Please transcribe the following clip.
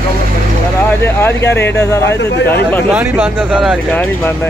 Sir, आज क्या rate है सर? आज तो दुकान ही बंद। दुकान ही बंद है सर आज। दुकान ही बंद है।